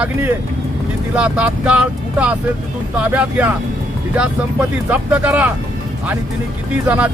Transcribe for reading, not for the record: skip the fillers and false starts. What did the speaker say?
मागणी आहे की तिला तात्काळ कुठं असेल तिथून ताब्यात घ्या, तिच्या संपत्ती जप्त करा आणि तिने किती जणांची.